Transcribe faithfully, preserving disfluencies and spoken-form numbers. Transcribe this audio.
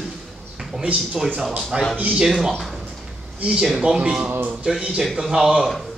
我们一起做一次好不好？来，一减什么？一减公比，就一减根号二。